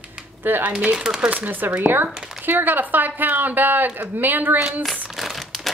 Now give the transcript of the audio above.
that I make for Christmas every year. Here I got a 5-pound bag of mandarins.